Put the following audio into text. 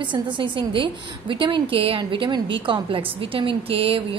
Synthesizing the vitamin K and vitamin B complex. Vitamin K.